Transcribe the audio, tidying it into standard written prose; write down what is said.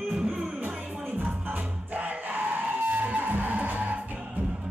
My money.